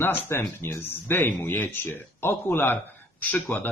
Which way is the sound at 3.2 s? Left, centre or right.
Left.